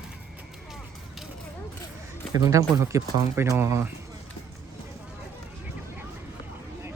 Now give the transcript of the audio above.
ไปเบิ่งทางคนเขาเก็บของไปนอ